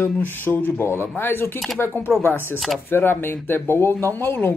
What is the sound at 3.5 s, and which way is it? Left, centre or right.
Speech, left.